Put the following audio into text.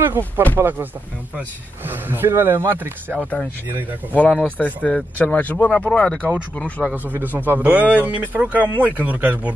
Cu parpalacul ăsta? Îmi place. Filmele Matrix, ia uite aici. Direct de acolo. Volanul ăsta este cel mai cel. Bă, mi-a apărut aia de cauciuc, nu știu dacă s-o fi de sunt. Bă, mie mi se părut că am moi când urcași bordul.